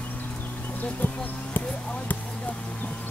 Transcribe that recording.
Ode to pak Sir Alex Ferguson.